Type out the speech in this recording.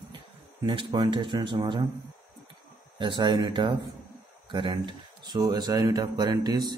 Next point है students हमारा SI unit of current. So SI unit of current is